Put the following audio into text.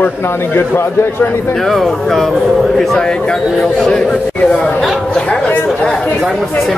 Working on any good projects or anything? No, because I had gotten real sick. The hat I still have, because I went to the same